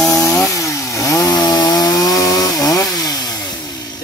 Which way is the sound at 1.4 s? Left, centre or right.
Left.